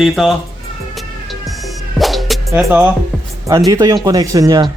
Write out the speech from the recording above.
Dito. Eto, andito yung connection niya.